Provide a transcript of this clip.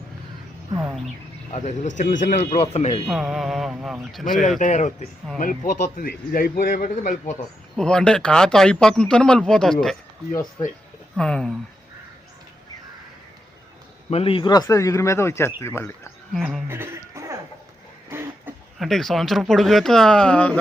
అదే చిన్న చిన్నవి ఇప్పుడు వస్తున్నాయి అవి. చిన్న మళ్ళీ అవి తయారవుతాయి, మళ్ళీ పూత వస్తుంది. ఇది అయిపోయేపటికి మళ్ళీ పూత వస్తుంది. ఓహో, అంటే ఖాతా అయిపోతుంతోనే మళ్ళీ పోత వస్తాయి. ఇవి వస్తాయి. మళ్ళీ ఇగురు వస్తుంది, ఇగురు మీద వచ్చేస్తుంది మళ్ళీ. అంటే ఈ సంవత్సరం పొడుగుతా.